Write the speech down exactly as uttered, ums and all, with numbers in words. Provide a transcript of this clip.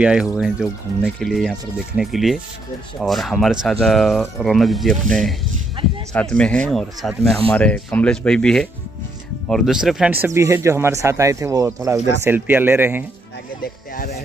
आए हुए हैं जो घूमने के लिए, यहाँ पर देखने के लिए। और हमारे साथ रौनक जी अपने साथ में हैं और साथ में हमारे कमलेश भाई भी है और दूसरे फ्रेंड्स भी है जो हमारे साथ आए थे, वो थोड़ा उधर सेल्फियाँ ले रहे हैं। आगे देखते आ रहे हैं।